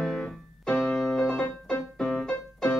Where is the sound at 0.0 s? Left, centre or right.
Centre.